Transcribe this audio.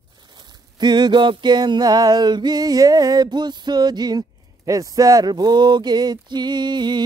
뜨겁게 날 위해 부서진 햇살을 보겠지.